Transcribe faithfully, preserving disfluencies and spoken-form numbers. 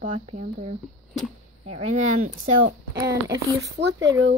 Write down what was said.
Black Panther. There, and then, so, and if you flip it over,